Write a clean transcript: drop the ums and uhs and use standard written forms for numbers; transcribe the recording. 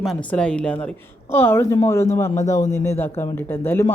മനസ്സിലായില്ല എന്നറിയും. ഓ, അവൾ ചുമ്മാ ഓരോന്ന് പറഞ്ഞതാവും നിന്നെ ഇതാക്കാൻ വേണ്ടിയിട്ട്. എന്തായാലും.